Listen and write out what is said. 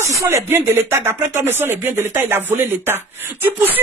Ce sont les biens de l'État. D'après toi, mais ce sont les biens de l'État. Il a volé l'État. Tu poursuis.